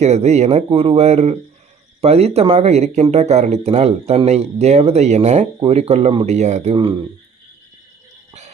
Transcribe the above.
என கூறுவர். பதித்தமாக இருக்கின்ற காரணத்தினால் தன்னை தேவதை என கூறிக்கொள்ள முடியாது.